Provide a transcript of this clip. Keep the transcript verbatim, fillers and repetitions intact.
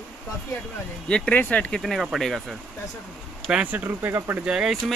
काफ़ी आइटमें आ जाएंगी। ये ट्रे सेट कितने का पड़ेगा सर? पैंसठ रुपये। पैंसठ रुपये का पड़ जाएगा। इसमें।